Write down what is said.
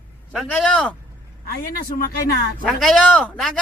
Saan kayo? Ayun na, sumakay na. Saan kayo? Naga.